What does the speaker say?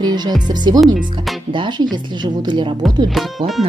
Приезжают со всего Минска, даже если живут или работают далеко от нас.